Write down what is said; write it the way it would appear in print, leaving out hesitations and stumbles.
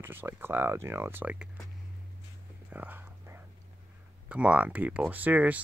Just like clouds, you know, it's like, oh, man. Come on, people. Seriously.